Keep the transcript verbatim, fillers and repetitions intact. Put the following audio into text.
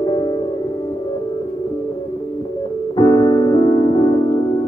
(no speech)